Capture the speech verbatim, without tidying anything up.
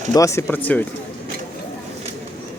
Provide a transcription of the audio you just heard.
Досі працюють.